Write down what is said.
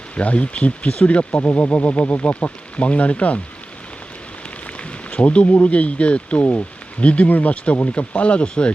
야, 이 빗소리가 빠바바바바바바박 막 나니까 저도 모르게 이게 또 리듬을 맞추다 보니까 빨라졌어요.